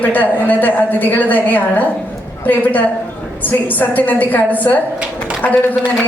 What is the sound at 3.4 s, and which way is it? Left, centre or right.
A woman's voice, left.